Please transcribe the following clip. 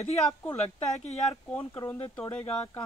यदि आपको लगता है कि यार कौन करौंदे तोड़ेगा,